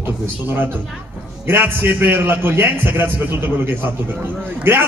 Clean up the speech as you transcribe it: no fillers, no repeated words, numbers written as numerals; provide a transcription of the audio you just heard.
Questo, onorato. Grazie per l'accoglienza, grazie per tutto quello che hai fatto per noi. Grazie.